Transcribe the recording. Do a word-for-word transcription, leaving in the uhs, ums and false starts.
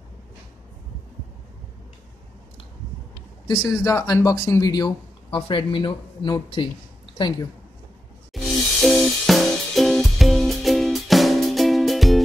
This is the unboxing video of Redmi Note three. Thank you.